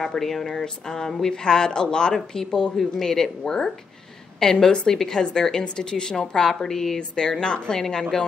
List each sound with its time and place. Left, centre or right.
0.1 s a woman's voice: centre